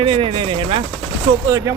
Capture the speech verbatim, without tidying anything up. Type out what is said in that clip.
นี่นี่นี่เห็นไหมสูบอื่นยัง